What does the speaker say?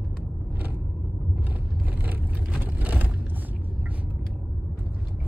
(no speech)